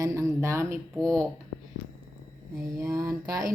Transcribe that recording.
Ang dami po. Ayan, kain.